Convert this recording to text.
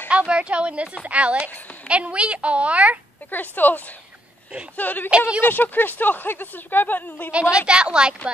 Alberto and this is Alex, and we are the Crystals. So to become official Crystal, click the subscribe button and leave a like. And hit that like button.